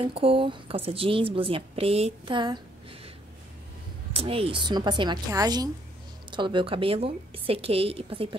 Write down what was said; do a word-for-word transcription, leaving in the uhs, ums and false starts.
Calça jeans, blusinha preta. É isso, não passei maquiagem, só lavei o cabelo, sequei e passei